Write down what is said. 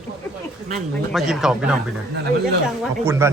มันหมู มากินข้าวพี่น้องพี่น้องขอบคุณบ้าน